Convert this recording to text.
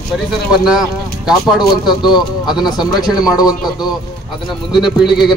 ಪರಿಸರವನ್ನ ಕಾಪಾಡುವಂಥದ್ದು, ಅದನ್ನ ಸಂರಕ್ಷಣೆ ಮಾಡುವಂಥದ್ದು, ಅದನ್ನ ಮುಂದಿನ ಪೀಳಿಗೆಗೆ.